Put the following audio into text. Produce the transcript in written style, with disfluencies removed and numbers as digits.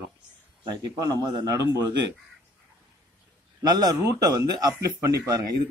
Right, இப்போ நம்ம அதை நடும்போது நல்ல ரூட்டை வந்து அப்லிஃப்ட் பண்ணி பாருங்க. இதுக்கு.